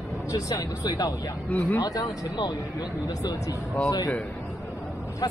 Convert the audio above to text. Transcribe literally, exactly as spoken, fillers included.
就像一个隧道一样，嗯哼然后加上前帽有圆弧的设计，所以 OK。它。